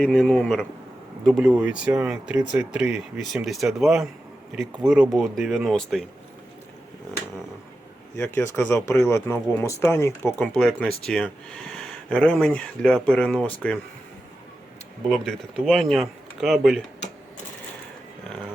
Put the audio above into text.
Номер дублюється 3382, рік виробу 90. Як я сказав, прилад в новому стані, по комплектності ремень для переноски, блок детектування, кабель.